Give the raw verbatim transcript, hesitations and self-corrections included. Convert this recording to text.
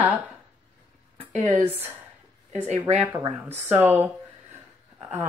Up is, is a wraparound. So, um,